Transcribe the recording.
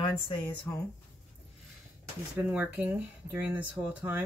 Fiance is home. He's been working during this whole time.